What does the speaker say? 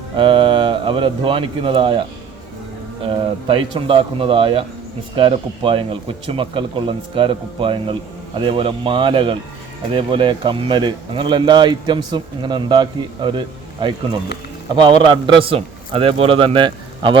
അവരധ്വാനിക്കുന്നതായ തയ്ച്ചുണ്ടാക്കുന്നതായ നിസ്കാരക്കുപ്പായങ്ങൾ, കൊച്ചുമക്കൾക്കുള്ള നിസ്കാരക്കുപ്പായങ്ങൾ, അതേപോലെ മാലകൾ, അതേപോലെ കമ്മൽ, അങ്ങനെയുള്ള എല്ലാ ഐറ്റംസും ഇങ്ങനെ ഉണ്ടാക്കി അവർ അയക്കുന്നുണ്ട്. അപ്പോൾ അവരുടെ അഡ്രസ്സും അതേപോലെ തന്നെ അവർ.